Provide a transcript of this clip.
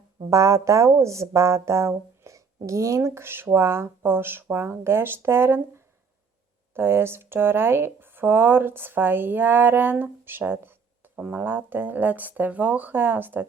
Badał, zbadał. Ging, szła, poszła. Gestern to jest wczoraj. Vor zwei Jahren, przed 2 laty. Letzte Woche, ostatni.